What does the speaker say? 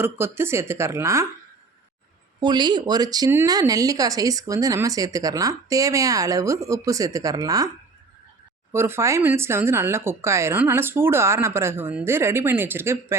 ஒரு கொத்து சேர்த்துக்கரலாம். புளி ஒரு சின்ன நெல்லிக்காய் சைஸ்க்கு வந்து நம்ம சேர்த்துக்கரலாம். தேவையான அளவு உப்பு சேர்த்துக்கரலாம். ஒரு 5 மினிட்ஸில் வந்து நல்லா குக் ஆயிரும். நல்லா சூடு ஆறின பிறகு வந்து ரெடி பண்ணி வச்சுருக்க.